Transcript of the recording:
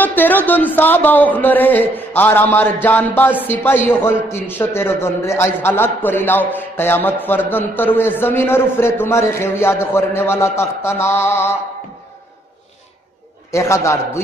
313 জন সাহাবা অকলরে আর আমার জানবাজ সিপাহী অকল 313 জনরে আইজ হালাক করিলাও, কিয়ামত পর্যন্ত রুয়ে জমিনর উপরে তুমারে কেউ ইয়াদ করনেওয়ালা থাকতা না। 1000,